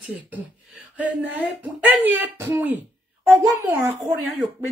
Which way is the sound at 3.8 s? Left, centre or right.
Centre.